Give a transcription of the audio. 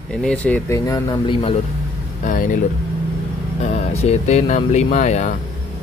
Ini CT nya 65 lur. Nah ini lur. Nah, CT 65 ya.